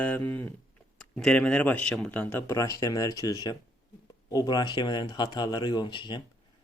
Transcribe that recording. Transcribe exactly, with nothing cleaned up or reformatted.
Denemelere başlayacağım buradan da. Branş denemeleri çözeceğim. O branş denemelerinde hataları yoğunlaşacağım.